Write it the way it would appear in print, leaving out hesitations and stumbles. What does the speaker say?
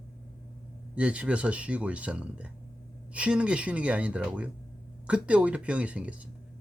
이제 집에서 쉬고 있었는데 쉬는 게 쉬는 게 아니더라고요. 그때 오히려 병이 생겼습니다.